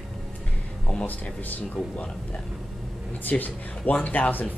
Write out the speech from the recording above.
Almost every single one of them. I mean, seriously, 1,000.